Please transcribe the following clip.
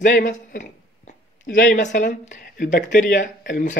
زي مثلا البكتيريا.